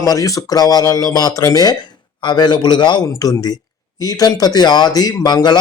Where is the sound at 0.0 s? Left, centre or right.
Left.